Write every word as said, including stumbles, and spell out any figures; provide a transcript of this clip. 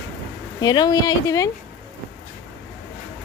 हेरौँ यहाँ इति बेन।